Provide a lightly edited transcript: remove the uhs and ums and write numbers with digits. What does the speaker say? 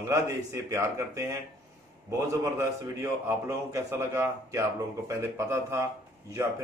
बांग्लादेश से प्यार करते हैं। बहुत ज़बरदस्त वीडियो। आप लोगों को कैसा लगा? क्या आप लोगों को पहले पता था या फिर?